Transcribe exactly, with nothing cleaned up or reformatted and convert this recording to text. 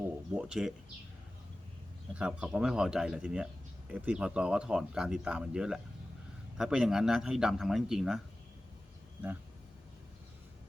โบะเชะ นะครับเขาก็ไม่พอใจแหละทีเนี้ย FC พอตอก็ถอนการติดตามมันเยอะแหละ ถ้าเป็นอย่างนั้นนะถ้าดำทำนั้นจริงๆนะ นะ